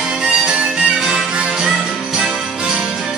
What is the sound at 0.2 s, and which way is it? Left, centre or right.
Music, right.